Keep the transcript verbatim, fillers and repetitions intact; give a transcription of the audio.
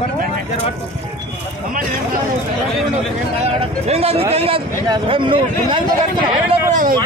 ఏం కాదు, ఏం కాదు. నువ్వు.